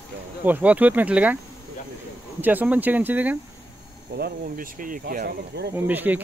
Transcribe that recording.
Xo'sh, bular 4 metrlik, ha? Necha so'm, nechaga necha degan? Bular 15ga 2,5. 15ga.